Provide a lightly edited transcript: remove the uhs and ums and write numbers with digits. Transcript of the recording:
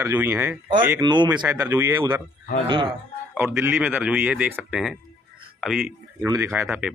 दर्ज हुई हैं, एक नूह में शायद दर्ज हुई है उधर, और दिल्ली में दर्ज हुई है, देख सकते हैं। अभी इन्होंने दिखाया था पेपर।